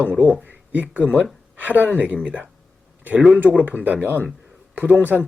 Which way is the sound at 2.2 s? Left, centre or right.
Centre.